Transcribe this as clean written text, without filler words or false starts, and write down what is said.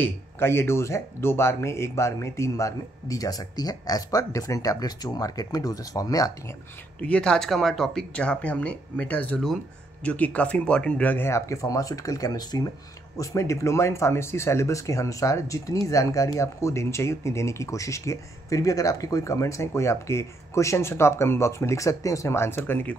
का ये डोज है, 2 बार में, 1 बार में, 3 बार में दी जा सकती है as per different tablets जो मार्केट में डोजेस फॉर्म में आती हैं। तो ये था आज का हमारा टॉपिक, जहाँ पे हमने मेटाजोलोन जो कि काफ़ी इंपॉर्टेंट ड्रग है आपके फार्मास्यूटिकल केमिस्ट्री में, उसमें diploma in pharmacy syllabus के अनुसार जितनी जानकारी आपको देनी चाहिए उतनी देने की कोशिश की है। फिर भी अगर आपके कोई कमेंट्स हैं, कोई आपके क्वेश्चन हैं तो आप कमेंट बॉक्स में लिख सकते हैं, उसे हम आंसर करने की।